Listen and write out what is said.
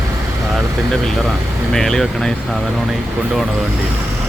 പാലത്തിന്റെ പില്ലറാണ് ഈ മേളി വെക്കണ ഈ സാധനമാണ് ഈ കൊണ്ടുപോകണത് വണ്ടിയിൽ.